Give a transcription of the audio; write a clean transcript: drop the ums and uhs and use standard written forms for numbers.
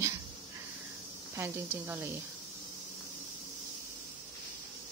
แพงจริงๆเกาหลี